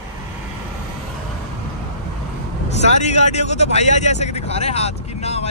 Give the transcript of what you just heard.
सारी गाड़ियों को तो भाई आज ऐसे दिखा रहे हाथ कि ना।